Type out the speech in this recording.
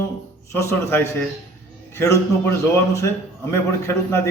શોષણ થાય છે. ખેડૂતનું પણ જોવાનું છે. અમે પણ ખેડૂતના.